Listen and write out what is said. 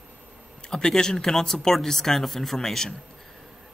Application cannot support this kind of information.